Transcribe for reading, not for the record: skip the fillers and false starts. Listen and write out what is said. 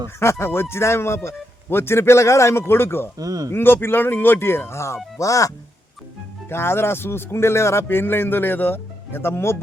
వచ్చిన ఆమె వచ్చిన పిల్లగాడు ఆమె కొడుకు, ఇంకో పిల్లోడు ఇంకోటి. అబ్బా కాదురా, చూసుకుంటే లేదరా పెళ్ళయిందో లేదో, ఎంత.